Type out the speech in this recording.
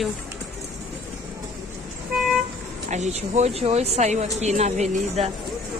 A gente rodeou e saiu aqui na Avenida.